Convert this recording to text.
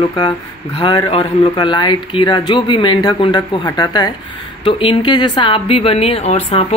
लोग का घर और हम लोग का लाइट कीड़ा जो भी मेंढक उंढक को हटाता है। तो इनके जैसा आप भी बनिए और सांपों।